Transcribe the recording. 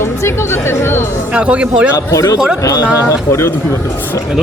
넘칠 것 같아서. 아, 거기 버렸구나. 아, 버려둔 거.